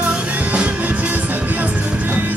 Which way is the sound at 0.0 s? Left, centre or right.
Right.